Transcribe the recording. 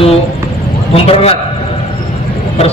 Mempererat.